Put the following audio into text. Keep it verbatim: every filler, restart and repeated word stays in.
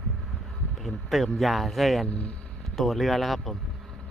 เห็นเติมยาใส่อันตัวเรือแล้วครับผม